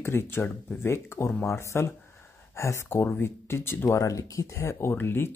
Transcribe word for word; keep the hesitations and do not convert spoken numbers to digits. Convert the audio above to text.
Richard विवेक और martial हैस्कोविट्ज द्वारा लिखित है और ली।